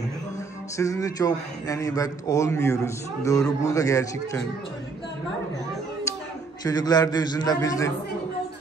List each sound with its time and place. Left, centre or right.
0.7 s a man's voice: centre
6.6 s a man's voice: centre